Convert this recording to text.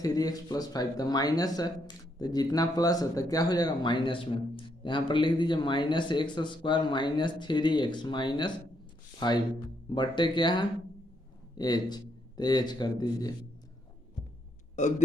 3x plus 5, तो minus है तो जितना प्लस है तो क्या हो जाएगा माइनस में। यहाँ पर लिख दीजिए minus x square minus 3x minus 5 बट्टे क्या है एच, तो एच कर दीजिए। अब।